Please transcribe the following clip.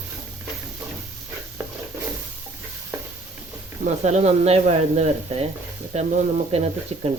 മസാല നന്നായി വഴന്ന് വരട്ടെ. എന്നിട്ടാകുമ്പോൾ നമുക്കതിനകത്ത് ചിക്കൻ.